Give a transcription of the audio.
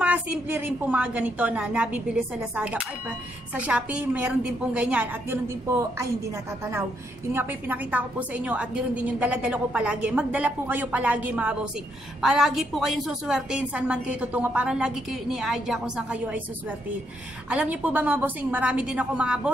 Mga simple rin po mga ganito na nabibili sa Lazada, ay sa Shopee, meron din pong ganyan. At ganoon din po, ay hindi natatanaw. Yun nga po yung pinakita ko po sa inyo at ganoon din yung dala-dala ko palagi. Magdala po kayo palagi mga bossing. Palagi po kayong suswertehin saan man kayo tutungo. Parang lagi kayo ini-idea kung saan kayo ay suswertehin. Alam niyo po ba mga bossing, marami din ako mga